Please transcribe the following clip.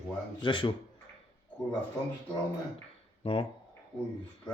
Włącza. Grzesiu. Kurwa, w tą stronę? No. Chuj, w